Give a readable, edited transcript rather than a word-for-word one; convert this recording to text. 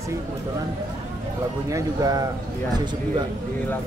Kebetulan lagunya juga Mas Yusuf juga. Di lagu.